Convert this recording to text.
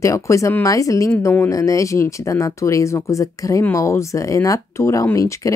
Tem uma coisa mais lindona, né, gente, da natureza, uma coisa cremosa, é naturalmente cremosa.